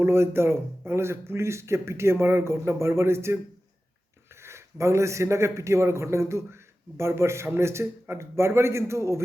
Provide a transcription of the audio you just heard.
মৌলবাদীর দ্বারাও বাংলাদেশের পুলিশকে পিটিয়ে মারার ঘটনা বারবার এসেছে, বাংলাদেশ সেনাকে পিটিয়ে মারার ঘটনা কিন্তু বারবার সামনে এসেছে। আর বারবারই কিন্তু।